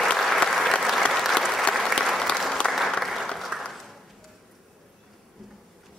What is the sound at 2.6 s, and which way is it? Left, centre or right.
Applause, left.